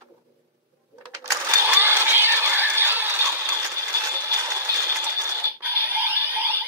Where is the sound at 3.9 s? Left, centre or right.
Right.